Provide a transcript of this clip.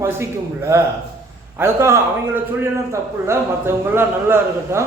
பசிக்கும்ல. அதுக்காக அவங்கள சொல்லியெல்லாம் தப்பு இல்லை, மற்றவங்கெல்லாம் நல்லா இருக்கட்டும்.